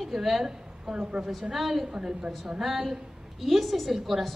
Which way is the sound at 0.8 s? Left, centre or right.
Centre.